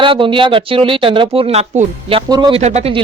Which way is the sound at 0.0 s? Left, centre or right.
Right.